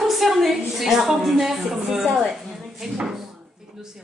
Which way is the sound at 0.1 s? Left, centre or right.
Centre.